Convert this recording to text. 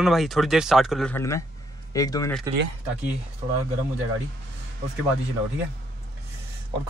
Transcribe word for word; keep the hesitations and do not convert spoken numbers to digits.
ना भाई थोड़ी देर स्टार्ट कर लो ठंड में, एक दो मिनट के लिए, ताकि थोड़ा गर्म हो जाए गाड़ी, और उसके बाद ही चलाओ, ठीक है। और।